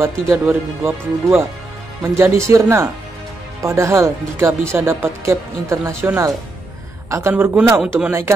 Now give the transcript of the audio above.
2023-2022 menjadi sirna. Padahal jika bisa dapat cap internasional akan berguna untuk menaikkan.